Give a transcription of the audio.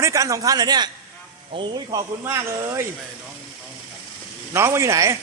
ด้วยกันสองคันเหรอเนี่ย โอ้ยขอบคุณมากเลย น้องมาอยู่ไหน?